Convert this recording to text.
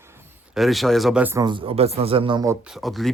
Rysia jest obecna ze mną od lipca.